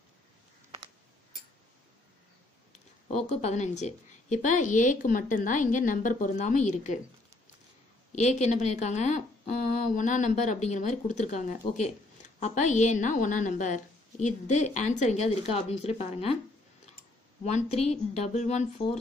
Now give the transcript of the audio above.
ஓக்கு 15. இப்போ ஏக்கு மட்டும்தான் இங்கே நம்பர் பொருந்தாமல் இருக்குது. ஏக்கு என்ன பண்ணியிருக்காங்க, 1ஆம் நம்பர் அப்படிங்கிற மாதிரி கொடுத்துருக்காங்க. ஓகே, அப்போ ஏன்னா 1ஆம் நம்பர். இது ஆன்சர் எங்கேயாவது இருக்கா அப்படின்னு சொல்லி பாருங்கள். 13114.